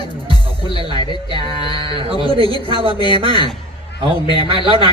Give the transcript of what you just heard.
ขอบคุณหลายๆด้วยจ้า เอาคือได้ยินข่าวว่าแม่มา เอาแม่มาแล้วนาง